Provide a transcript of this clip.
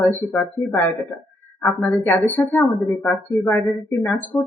বয়সী প্রার্থীর বায়োডাটা। আপনাদের যাদের সাথে আমাদের এই প্রার্থীর বায়োডাটাটি ম্যাচ করছে।